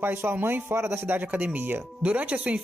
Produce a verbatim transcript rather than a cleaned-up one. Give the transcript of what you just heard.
Pai e sua mãe fora da cidade academia. Durante a sua